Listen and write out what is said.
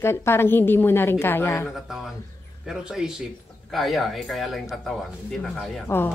Parang hindi mo na rin kaya. Hindi na kaya ng katawan. Pero sa isip, kaya. Eh, kaya lang yung katawan, hindi na kaya. Oh.